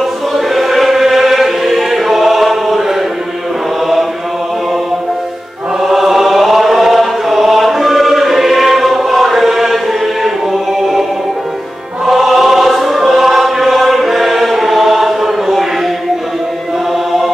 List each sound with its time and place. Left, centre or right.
0.0 s music: centre
5.8 s chant: centre
10.2 s music: centre
12.1 s choir: centre